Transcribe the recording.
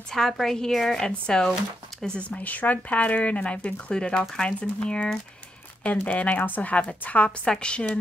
tab right here. And so this is my shrug pattern, and I've included all kinds in here. And then I also have a top section.